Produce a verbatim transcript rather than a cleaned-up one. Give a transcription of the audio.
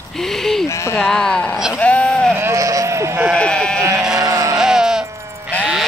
Brav.